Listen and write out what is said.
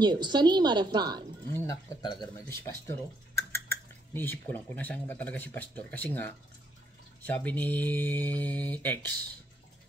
News. Salima Refran. Nako talaga naman ito si Pastor, oh. Niisip ko lang kung nasaan ba talaga si Pastor. Kasi nga, sabi ni ex,